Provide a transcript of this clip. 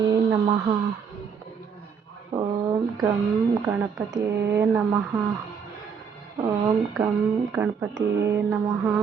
ನಮಃ. ಓಂ ಗಂ ಗಣಪತಿಯೇ ನಮಃ. ಓಂ ಗಂ ಗಣಪತಿಯೇ ನಮಃ.